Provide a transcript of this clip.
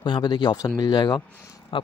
यहाँ पे देखिए ऑप्शन मिल जाएगा। आप।